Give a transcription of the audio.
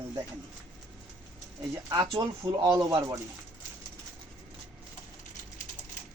দেখেন, এই যে আঁচল, ফুল all over body.